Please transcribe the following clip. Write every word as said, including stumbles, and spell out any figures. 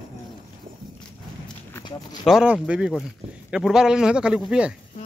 ରହ ରହ ବେବି, ଏ ଫୁଟବାର ବାଲା ନୁହେଁ ତ, ଖାଲି କୁପି।